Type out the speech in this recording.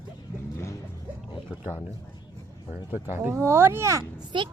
เอาจัดการดิไปจัดการดิ โอ้โหเนี่ยซิก